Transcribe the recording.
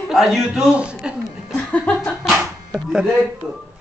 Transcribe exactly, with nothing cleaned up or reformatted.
A YouTube. Directo.